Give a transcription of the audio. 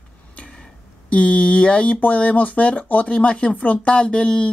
Y ahí podemos ver otra imagen frontal del